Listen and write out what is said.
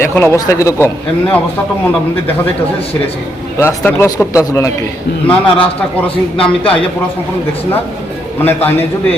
এখন অবস্থা কিরকম? এমনি অবস্থা তো মোটামুটি দেখা যাইতেছে সিরিয়াস। রাস্তা ক্রস করতে আসলো নাকি? না না, রাস্তা ক্রসিং না, আমি তো আইয়া পুরো সম্পূর্ণ দেখছি না, মানে তাই যদি।